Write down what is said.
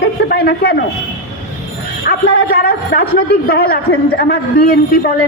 দেখতে পাই না কেন? আপনারা যারা রাজনৈতিক দল আছেন, আমার বিএনপি বলেন।